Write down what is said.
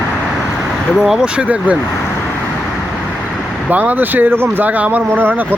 এবং অবশ্যই দেখবেন বাংলাদেশে এরকম জায়গা আমার মনে হয় না।